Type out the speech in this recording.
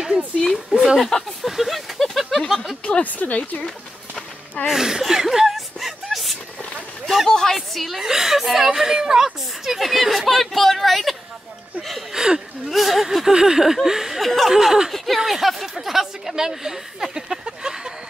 You can see. So close to nature. Guys, there's double height ceilings. So many rocks sticking into my butt right now. Here we have the fantastic amenities.